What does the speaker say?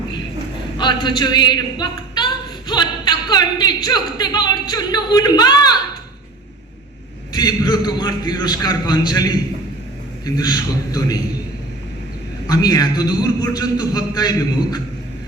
অথচ এর বক্তা হত্যাকাণ্ডে যোগ দেবার জন্য উন্মাদ। তীব্র তোমার তিরস্কার পাঞ্চালী, কিন্তু সত্য নেই। আমি এতদূর পর্যন্ত হত্যায় বিমুখ।